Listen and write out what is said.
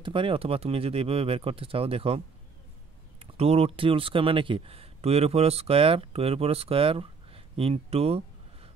পারি, অথবা তুমি যদি এভাবে বের করতে চাও, দেখো 2 root 3 whole square মানে কি? টু এর উপর স্কোয়ার, টু এর উপর স্কোয়ার ইন্টু।